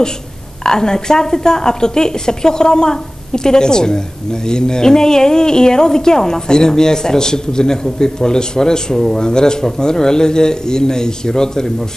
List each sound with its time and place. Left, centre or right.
0.7 s a woman's voice: centre